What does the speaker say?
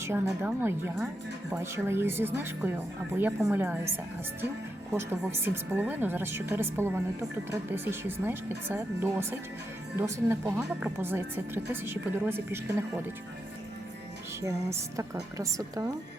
Хоча недавно я бачила їх зі знижкою, або я помиляюся, а стіл коштував 7,5, зараз 4,5, тобто 3 тисячі знижки. Це досить, досить непогана пропозиція. 3 тисячі по дорозі пішки не ходить. Ще ось така красота.